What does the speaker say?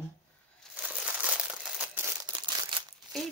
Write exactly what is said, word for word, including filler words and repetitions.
Et